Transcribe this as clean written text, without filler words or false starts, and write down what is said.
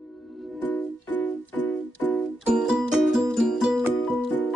(no speech)